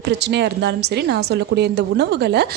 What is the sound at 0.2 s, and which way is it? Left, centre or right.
Speech, right.